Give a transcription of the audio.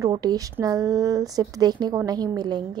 Rotational shift देखने को नहीं मिलेंगे।